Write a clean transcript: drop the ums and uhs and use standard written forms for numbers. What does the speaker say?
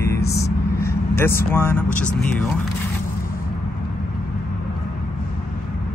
This one, which is new.